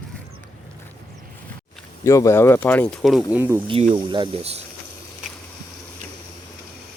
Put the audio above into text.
જો ભાઈ, હવે પાણી થોડુંક ઊંડું ગયું એવું લાગે છે.